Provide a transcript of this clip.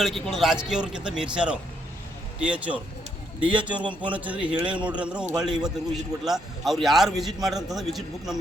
ಹೇಳಿಕೆ ಕೊಡೋದು ರಾಜಕೀಯವ್ರಿಗಿಂತ ಮೀರ್ಸ್ಯಾರ ಅವ್ರು. TH ಅವ್ರು, DH ಅವ್ರಿಗೆ ಒಂದು ಫೋನ್ ಹಚ್ಚಿದ್ರಿ, ಹೇಳೇ ನೋಡ್ರಿ ಅಂದ್ರೆ ಅವ್ರು ಹೊಳ್ಳಿ ಇವತ್ತಿಗೂ ವಿಸಿಟ್ ಕೊಟ್ಟಿಲ್ಲ. ಅವ್ರು ಯಾರು ವಿಸಿಟ್ ಮಾಡ್ರಿ ಅಂತಂದ್ರೆ ವಿಸಿಟ್ ಬುಕ್ ನಮ್ಗೆ.